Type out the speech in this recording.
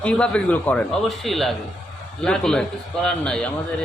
কিভাবে এগুলো করেন? অবশ্যই লাগে, লাগলেও কিছু করার নাই আমাদের।